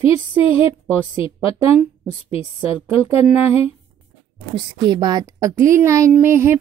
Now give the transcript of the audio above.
फिर से है प से पतंग, उस पे सर्कल करना है। उसके बाद अगली लाइन में है।